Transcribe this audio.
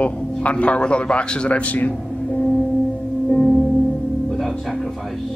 On par with other boxes that I've seen. Without sacrifice.